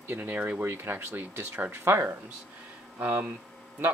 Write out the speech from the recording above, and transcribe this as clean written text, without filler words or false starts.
in an area where you can actually discharge firearms. Not